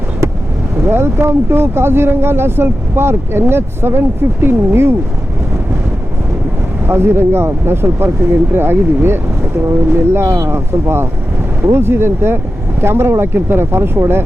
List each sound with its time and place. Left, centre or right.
0.9 s speech: right
6.8 s speech: right